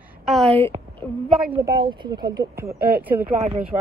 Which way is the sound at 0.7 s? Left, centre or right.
Right.